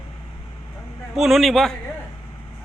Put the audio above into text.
ปูหนุนอีกบ่